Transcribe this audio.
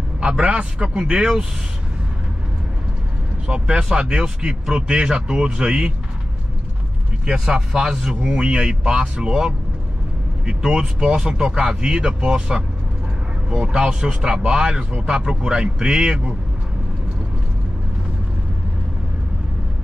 Abraço, fica com Deus. Só peço a Deus que proteja a todos aí e que essa fase ruim aí passe logo e todos possam tocar a vida, possam voltar aos seus trabalhos, voltar a procurar emprego.